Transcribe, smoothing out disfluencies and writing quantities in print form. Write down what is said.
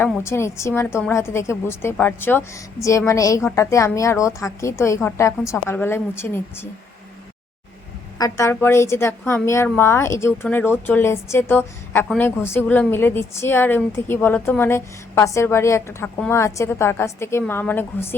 মুছে নিচ্ছি। মানে তোমরা হয়তো দেখে বুঝতেই পারছো যে মানে এই ঘরটাতে আমি আর ও থাকি, তো এই ঘরটা এখন সকালবেলায় মুছে নিচ্ছি। আর তারপরে এই যে দেখো আমি আর মা এই যে উঠোনে রোদ চলে এসছে, তো এখন এই ঘষিগুলো মিলে দিচ্ছি। আর এমনিতে কি বলতো, মানে পাশের বাড়ি একটা ঠাকুমা আছে, তো তার কাছ থেকে মা মানে ঘষি।